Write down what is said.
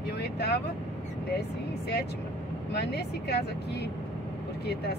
Em oitava, desce em sétima. Mas nesse caso aqui, porque está